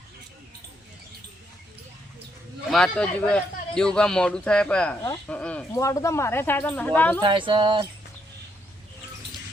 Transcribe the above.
માર તો જીવ દેવભા મોડું થાય પા. હં. મોડું તો મારે થાય તો નહીં. મોડું થાય છે.